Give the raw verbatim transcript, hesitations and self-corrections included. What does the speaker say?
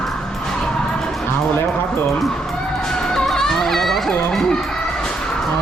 เอาแล้วครับผม เอาแล้วครับผม